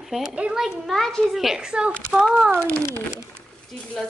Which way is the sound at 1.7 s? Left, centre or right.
Centre.